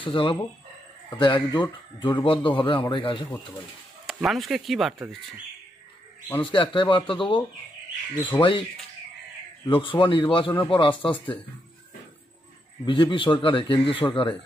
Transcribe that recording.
চালাবো, যাতে একজোট জোটবদ্ধভাবে আমরা এই কাজটা করতে পারি। মানুষকে কি বার্তা দিচ্ছেন? মানুষকে একটাই বার্তা দেবো যে সবাই লোকসভা নির্বাচনের পর আস্তে আস্তে বিজেপি সরকারে, কেন্দ্রীয় সরকারের।